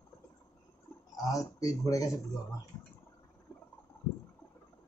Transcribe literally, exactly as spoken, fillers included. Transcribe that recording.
আর পেট ভরে গেছে পুরো আমার।